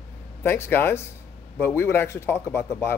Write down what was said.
Thanks, guys. But we would actually talk about the Bible.